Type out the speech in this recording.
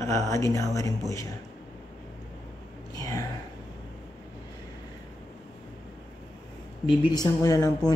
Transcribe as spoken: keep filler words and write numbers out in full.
Nakakaginawa rin po siya. Yeah. Bibilisan ko na lang po.